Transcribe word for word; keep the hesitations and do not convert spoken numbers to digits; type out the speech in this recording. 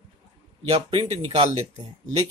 या प्रिंट निकाल लेते हैं, लेकिन।